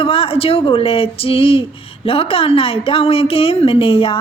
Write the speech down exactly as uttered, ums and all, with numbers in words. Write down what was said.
ပါးအကျိုးကိုလည်းကြည့်လောက၌တာဝန်ကင်းမနေရ။